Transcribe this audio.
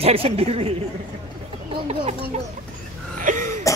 Cari sendiri. Monggo, monggo.